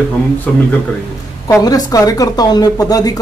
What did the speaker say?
हम सब मिलकर करेंगे। कांग्रेस कार्यकर्ताओं ने पदाधिकारी।